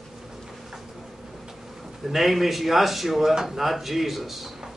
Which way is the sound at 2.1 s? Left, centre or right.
Centre.